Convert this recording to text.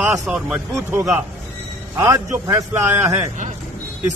और मजबूत होगा। आज जो फैसला आया है, इस।